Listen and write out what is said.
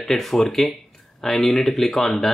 Selected 4K and you need to click on done.